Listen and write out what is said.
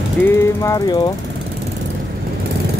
Si Mario.